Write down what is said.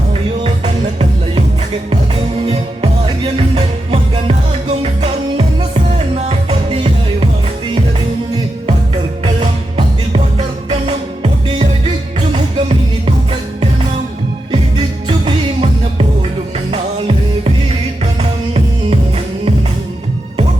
ആയോധന കലയൊക്കെ അറിഞ്ഞ് ആര്യന്റെ മകനാകും കർണന സേനാപതിയായി വാഴ്ത്തിയറിഞ്ഞ്. പടർക്കളം അതിൽ പടർക്കണം, പൊടിയഴിച്ചു മുഖമിനി തുടയ്ക്കണം, ഇടിച്ചു ഭീമനെ പോലും നാളെ വീഴ്ത്തണം.